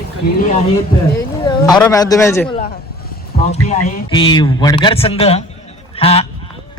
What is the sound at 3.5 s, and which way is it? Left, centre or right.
A man's voice, left.